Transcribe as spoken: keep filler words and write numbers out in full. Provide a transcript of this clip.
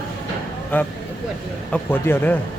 เออ ขวดเดียว เอาขวดเดียวเด้อ.